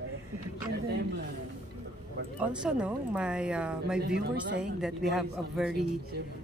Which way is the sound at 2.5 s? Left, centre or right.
Centre.